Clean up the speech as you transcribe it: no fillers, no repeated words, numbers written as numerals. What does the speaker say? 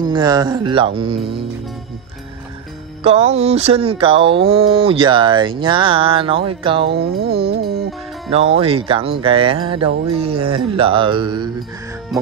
Lòng. Con xin cậu về nhà nói câu, nói cặn kẽ đôi lời.